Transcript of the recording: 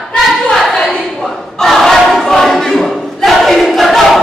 Najua atalipwa. Ahadi kuahidiwa, lakini mkataba.